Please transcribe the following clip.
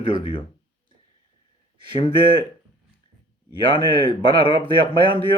Diyor. Şimdi yani bana rabıta yapmayan diyor.